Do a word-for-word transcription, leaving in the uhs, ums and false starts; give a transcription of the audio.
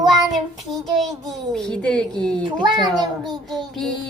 좋아하는 비둘기. 비둘기. 좋아하는 그쵸? 비둘기. 비.